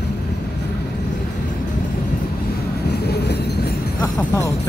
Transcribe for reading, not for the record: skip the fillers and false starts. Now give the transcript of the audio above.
Oh,